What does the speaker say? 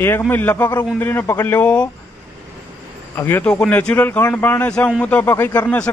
एक में लपक र उंदरी ने पकड़ लेवो। अब ये तो को नेचुरल खान पान है सा, हूँ तो अब कई कर ना।